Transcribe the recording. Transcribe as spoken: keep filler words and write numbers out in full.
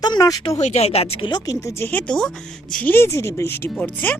নষ্ট হয়ে যায় গাছগুলো, কিন্তু যেহেতু ঝিরি ঝিরি বৃষ্টি পড়ছে।